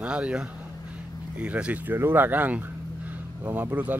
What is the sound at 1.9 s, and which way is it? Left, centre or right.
Speech, right.